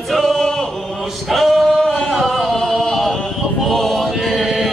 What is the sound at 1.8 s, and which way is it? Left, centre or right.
Singing, left.